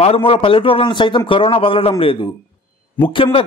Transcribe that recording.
మారుమూల పల్లెటూర్లను సైతం కరోనా వదలడం లేదు. ముఖ్యంగా.